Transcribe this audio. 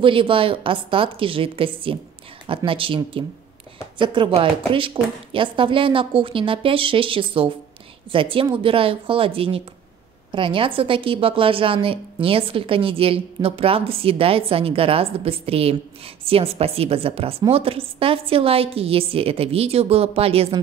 Выливаю остатки жидкости от начинки. Закрываю крышку и оставляю на кухне на 5-6 часов. Затем убираю в холодильник. Хранятся такие баклажаны несколько недель, но правда съедаются они гораздо быстрее. Всем спасибо за просмотр, ставьте лайки, если это видео было полезным.